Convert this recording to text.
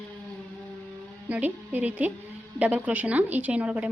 ನೋಡಿ, ಈ ರೀತಿ ಡಬಲ್ ಕ್ರೋಶನ ಈ ಚೈನ್ ಒಳಗಡೆ.